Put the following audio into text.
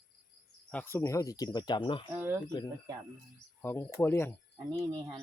ผักซุมนี้เฮาสิกินประจำเนาะ เออ กินประจำ ของครัวเรือน อันนี้นี่หั่น